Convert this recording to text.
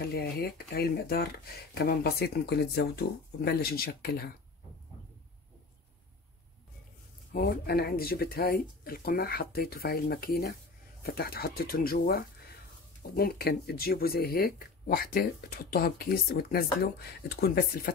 خليها هيك، هاي المقدار كمان بسيط ممكن تزودوه، ونبلش نشكلها. هون أنا عندي جبت هاي القمع حطيته في هاي الماكينة، فتحته حطيتهم جوا. وممكن تجيبوا زي هيك واحدة تحطوها بكيس وتنزلوا، تكون بس الفتحة.